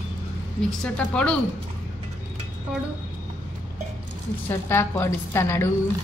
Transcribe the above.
ମିକ୍ସଚରଟା ପଡୁ। ପଡୁ। ମିକ୍ସଚରଟା ପଡ଼ିସ୍ତାନାଡୁ।